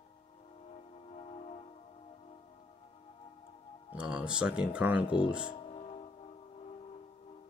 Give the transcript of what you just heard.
Second Chronicles.